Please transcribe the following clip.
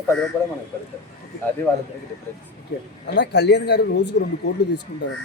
10 రూపాయలే మనకు పెడతారు. అది వాళ్ళిద్దరికి డిఫరెన్స్. ఓకే అన్న, కళ్యాణ్ గారు రోజుకు 2 కోట్లు తీసుకుంటారు.